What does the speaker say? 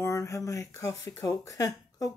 Warm, have my coffee, Coke. Coke.